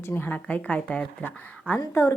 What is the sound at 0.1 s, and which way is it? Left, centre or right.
Speech, left.